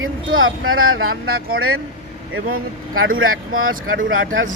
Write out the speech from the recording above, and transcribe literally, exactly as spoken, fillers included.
কিন্তু আপনারা রান্না করেন এবং কারুর এক মাস, কারুর আঠাশ।